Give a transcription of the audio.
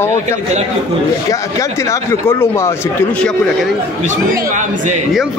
أكلت الأكل كله. أكلت الأكل كله ما سبتلوش ياكل يا كريم. مش مهم معاه ميزان. ينفع.